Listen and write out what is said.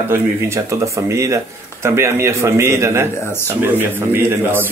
2020 a toda a família, também a minha família, né? Também a minha família, meus